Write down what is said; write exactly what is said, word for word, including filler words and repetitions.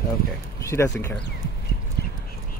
Okay, she doesn't care.